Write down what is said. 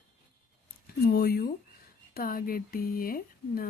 OU, ತಾಗೆ TA, ನ.